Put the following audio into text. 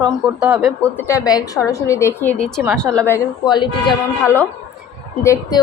করতে হবে। প্রতিটা ব্যাগ সরাসরি দেখিয়ে দিচ্ছি। মাশাআল্লাহ, ব্যাগের কোয়ালিটি যেমন ভালো, দেখতেও।